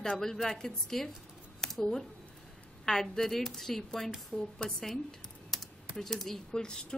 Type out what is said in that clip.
Double brackets give 4 at the rate 3.4%, which is equals to.